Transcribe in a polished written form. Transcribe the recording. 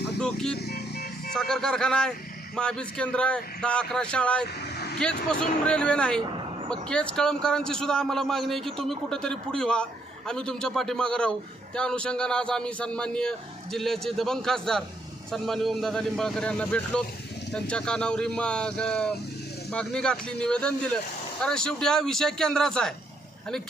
डोकीत साखर कारखाना आहे, महाबीज केंद्र आहे, 10-11 शाळा आहेत. केजपासून रेल्वे नाही. मग केज कळमकरांची सुद्धा आम्हाला मागणी आहे की तुम्ही कुठेतरी पुढे व्हा, आम्ही तुमच्या पाठीमागं राहू. त्या अनुषंगानं आज आम्ही सन्माननीय जिल्ह्याचे दबंग खासदार सन्माननीय ओमदादा निंबाळकर यांना भेटलो. त्यांच्या कानावर ही मागणी घातली, निवेदन दिलं. कारण शेवटी हा विषय केंद्राचा आहे आणि.